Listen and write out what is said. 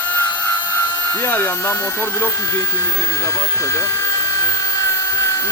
Diğer yandan motor blok yüzeyi temizliğimize başladı.